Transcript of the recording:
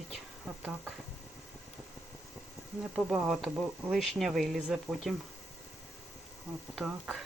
Отак. Не побагато, бо лишнє вилізе потім. Отак.